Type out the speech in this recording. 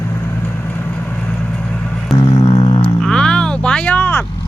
อ้าวปลายอด